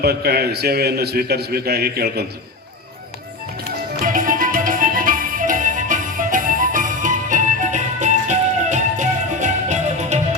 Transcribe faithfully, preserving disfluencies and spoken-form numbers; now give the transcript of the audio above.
ಸೇವೆಯನ್ನು ಸ್ವೀಕರಿಸಬೇಕಾಗಿ ಕೇಳ್ಕೊಂತೀನಿ.